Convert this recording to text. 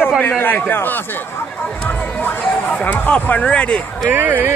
Right now. So I'm up and ready.